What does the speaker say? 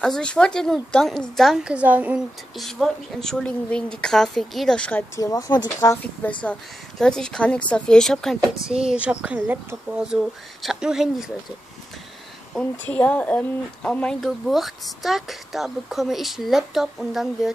Also ich wollte dir nur Danke sagen und ich wollte mich entschuldigen wegen die Grafik. Jeder schreibt hier, mach mal die Grafik besser. Leute, ich kann nichts dafür. Ich habe keinen PC, ich habe keinen Laptop oder so. Ich habe nur Handys, Leute. Und ja, an meinem Geburtstag, da bekomme ich einen Laptop und dann wird